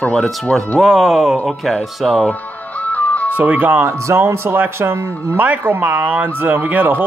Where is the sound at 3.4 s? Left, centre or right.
Right.